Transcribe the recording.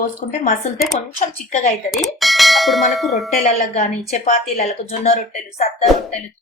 పోసుకుంటే మసులితే కొంచెం చిక్కగా అవుతుంది. అప్పుడు మనకు రొట్టెలకు కానీ చపాతీలకు, జొన్న రొట్టెలు, సద్ద రొట్టెలు.